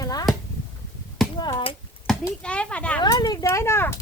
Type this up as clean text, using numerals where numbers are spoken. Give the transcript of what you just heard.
ละ ว้าย ลีกได้ป่ะดา เออหลีกได้น่ะ